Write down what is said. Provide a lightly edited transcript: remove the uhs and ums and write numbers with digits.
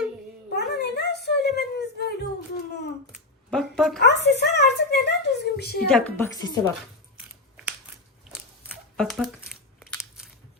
Bana neden söylemediniz böyle olduğunu? Bak bak. Asya, sen artık neden düzgün bir şey Bir dakika, bak sese bak. Bak bak.